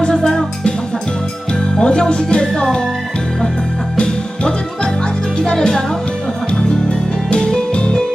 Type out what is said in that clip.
오셨어요? 감사합니다. 어제 오시지 그랬어. 어제 누가 빠지도 기다렸잖아.